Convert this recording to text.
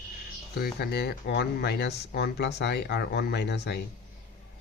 তো এখানে one minus one plus I R one minus I.